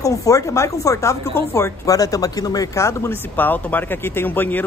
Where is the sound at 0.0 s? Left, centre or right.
Centre.